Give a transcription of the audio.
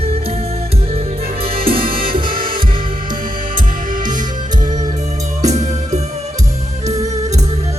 (no speech)